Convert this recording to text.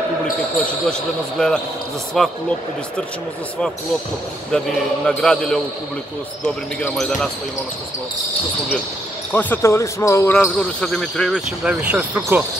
Publike koja će doći da nas gleda za svaku loptu, da istrčimo za svaku loptu, da bi nagradili ovu publiku s dobrim igrama i da nastavimo ono što smo bili. Konstatovali smo u razgovoru sa Dimitrijevićem da je višestruko